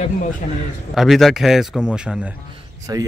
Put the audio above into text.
Motion है इसको। अभी तक है इसको मोशन है, सही।